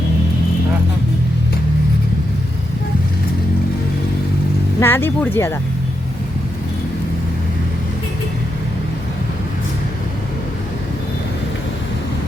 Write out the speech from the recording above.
નાદીપુર જ્યાં હતા.